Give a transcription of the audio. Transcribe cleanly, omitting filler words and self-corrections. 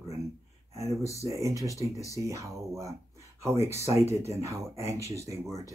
And it was interesting to see how excited and how anxious they were to